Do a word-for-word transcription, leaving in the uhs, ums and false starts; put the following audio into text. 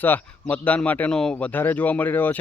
ઉત્સાહ મતદાન માટેનો વધારે જોવા મળી રહ્યો છે.